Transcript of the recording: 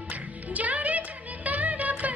જારે જનતાના.